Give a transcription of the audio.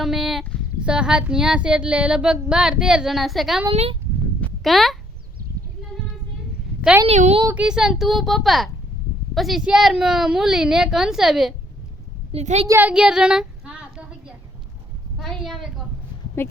અમે 6-7 ન્યા છે, એટલે લગભગ 12-13 જણા છે. કા મમ્મી? કા કઈ નહીં, હું, કિશન, તું, પપ્પા, પછી ચાર મૂલી ને એક હંસાબે, એટલે થઈ ગયા 11 જણા. હા, 10 11. ભાઈ આવે ગો.